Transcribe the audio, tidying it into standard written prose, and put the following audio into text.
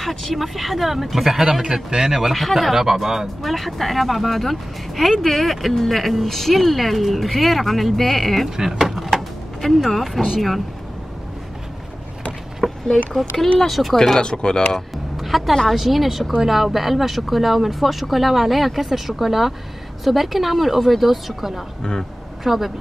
شيء، ما في حدا مثل ما في حدا مثل الثاني ولا حتى قراب على بعض، ولا حتى قراب على بعضهم. هيدي الشيء الغير عن الباقي انه فرجيهم ليكو كلها شوكولا، كلها شوكولا، حتى العجينة شوكولا وبقلبها شوكولا ومن فوق شوكولا وعليها كسر شوكولا. So بركي نعمل overdose شوكولا probably.